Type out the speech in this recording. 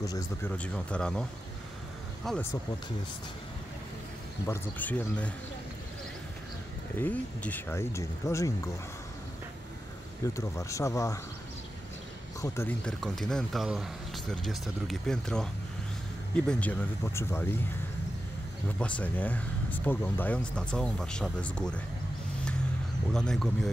Że jest dopiero 9 rano, ale Sopot jest bardzo przyjemny i dzisiaj dzień plażingu. Jutro Warszawa, Hotel Intercontinental, 42 piętro i będziemy wypoczywali w basenie, spoglądając na całą Warszawę z góry. Udanego, miłego.